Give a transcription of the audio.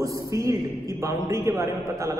उस फील्ड की बाउंड्री के बारे में पता लगा।